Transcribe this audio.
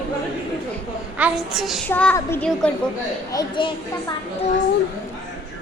আর হচ্ছে সব ভিডিও করব। এই যে একটা বাথরুম।